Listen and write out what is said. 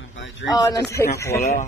Buy drinks. Oh, no, take